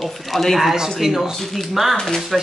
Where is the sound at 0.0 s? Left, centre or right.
Centre.